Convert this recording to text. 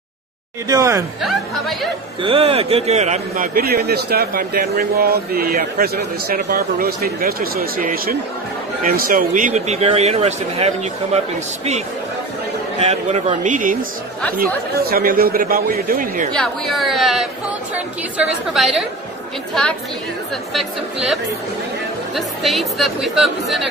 How you doing? Good. How about you? Good, good, good. I'm videoing this stuff. I'm Dan Ringwald, the president of the Santa Barbara Real Estate Investor Association. And so we would be very interested in having you come up and speak at one of our meetings. Absolutely. Can you tell me a little bit about what you're doing here? Yeah, we are a full turnkey service provider in tax liens and fix and flips. The states that we focus in are